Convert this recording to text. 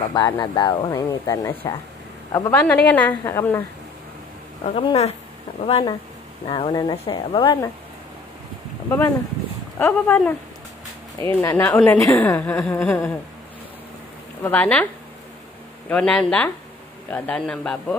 Baba na daw. Nainitan na siya. O, baba na. Halika na. Akam na. O, akam na. Baba na. Nauna na siya. O, baba na. O, baba na. O, baba na. Ayun na. Nauna na. Baba na? Go na na? Go down ng babo.